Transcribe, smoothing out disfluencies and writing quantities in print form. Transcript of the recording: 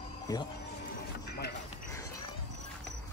Yeah.